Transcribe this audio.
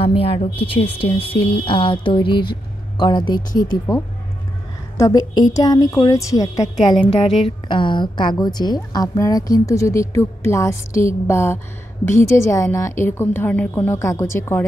আমি আরও কিছু স্টেনসিল তৈরির করা দেখিয়ে দিব। তবে এইটা আমি করেছি একটা ক্যালেন্ডারের কাগজে। আপনারা কিন্তু যদি একটু প্লাস্টিক বা ভিজে যায় না এরকম ধরনের কোনো কাগজে করেন।